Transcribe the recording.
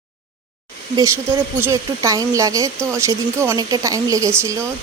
বৃহস্পতিবারে পুজো একটু টাইম লাগে, তো সেদিনকেও অনেকটা টাইম লেগেছিলো।